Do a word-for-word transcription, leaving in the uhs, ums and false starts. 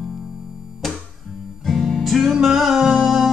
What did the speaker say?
Too much.